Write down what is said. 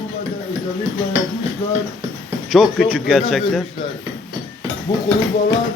Özellikle yapmışlar. Çok küçük önem gerçekten. vermişler. Bu kulübalar.